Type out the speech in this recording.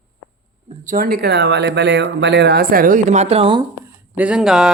చూడండి ఇక్కడ భలే భలే భలే రాశారు. ఇది మాత్రం నిజంగా.